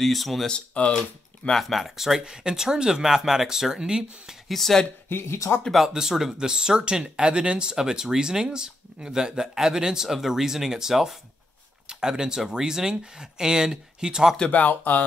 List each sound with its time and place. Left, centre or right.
0.0 s speech: centre
0.5 s speech: left
1.5 s speech: centre
4.5 s speech: centre
5.1 s speech: left
5.9 s speech: centre
14.5 s speech: left